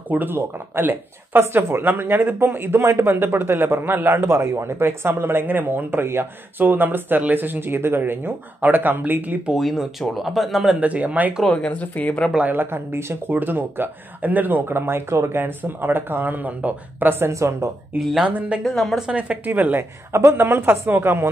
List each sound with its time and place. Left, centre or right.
0.1 s a man's voice: right
3.2 s a man's voice: right
9.5 s speech: centre
10.8 s speech: right
11.4 s speech: centre
12.4 s a man's voice: right
17.3 s a woman's voice: right
17.9 s speech: right
18.6 s speech: centre
19.1 s speech: right
19.8 s a man's voice: right